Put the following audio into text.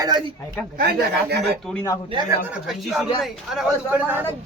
તોડી નાખું, તોડી નાખું, સમજી શું લ્યા? અને હવે દુકાને.